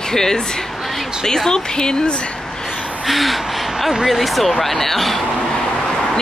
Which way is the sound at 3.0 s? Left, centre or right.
Centre.